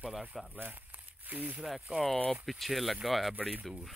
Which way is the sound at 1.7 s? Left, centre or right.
Centre.